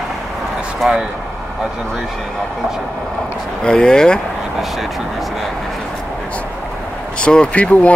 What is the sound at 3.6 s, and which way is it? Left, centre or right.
Speech, centre.